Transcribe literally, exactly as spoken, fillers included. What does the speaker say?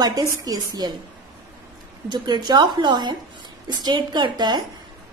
What is K C L? जो Kirchhoff law है, state करता है।